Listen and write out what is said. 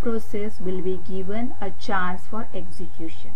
Process will be given a chance for execution.